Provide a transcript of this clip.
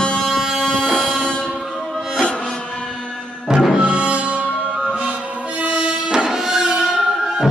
(no speech)